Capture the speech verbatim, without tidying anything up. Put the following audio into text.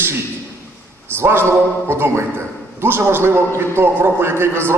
Зважливо подумайте. Дуже важливо від того кроку, який ви зробите.